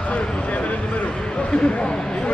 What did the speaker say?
Jab it in the middle.